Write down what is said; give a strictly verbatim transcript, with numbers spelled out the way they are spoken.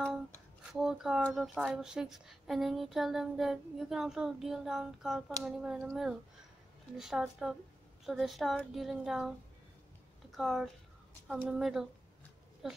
Four cards or five or six, and then you tell them that you can also deal down cards from anywhere in the middle. So they start up, so they start dealing down the cards from the middle. Just